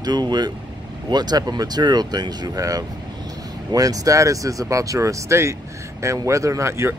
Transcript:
Do with what type of material things you have, when status is about your estate and whether or not you're